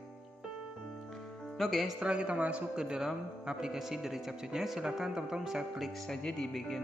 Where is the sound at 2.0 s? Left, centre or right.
Right.